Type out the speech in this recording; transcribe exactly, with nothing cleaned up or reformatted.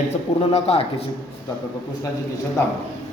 यांचं पूर्ण नाव काय? केशव कृष्णाजी केशव दाम.